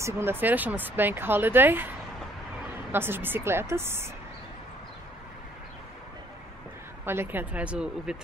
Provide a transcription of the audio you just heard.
Segunda-feira chama-se Bank Holiday. Nossas bicicletas. Olha aqui atrás o.